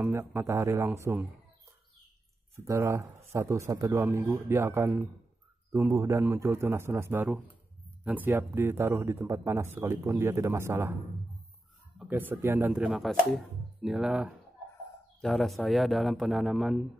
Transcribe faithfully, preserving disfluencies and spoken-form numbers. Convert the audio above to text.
matahari langsung. Setelah satu sampai dua minggu dia akan tumbuh dan muncul tunas-tunas baru dan siap ditaruh di tempat panas sekalipun dia tidak masalah. Oke, sekian dan terima kasih. Inilah cara saya dalam penanaman.